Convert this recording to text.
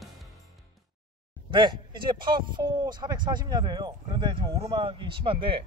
네, 이제 파4 440야드예요. 그런데 지금 오르막이 심한데.